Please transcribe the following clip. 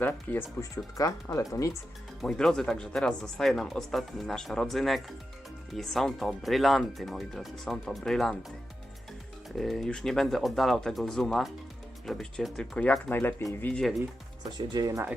Zdrapki jest puściutka, ale to nic. Moi drodzy, także teraz zostaje nam ostatni nasz rodzynek i są to brylanty, moi drodzy, są to brylanty. Już nie będę oddalał tego zooma, żebyście tylko jak najlepiej widzieli, co się dzieje na